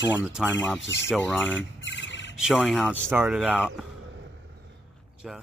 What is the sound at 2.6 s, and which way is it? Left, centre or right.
Speech, centre.